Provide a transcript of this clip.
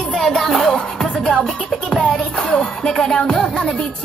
That I'm new, 'cause I got picky picky but it's true. 날카로운 눈, 나는 빛이.